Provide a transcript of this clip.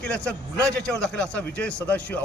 केल्याचा गुन्हा ज्याच्यावर दाखल असा विजय सदाशिव.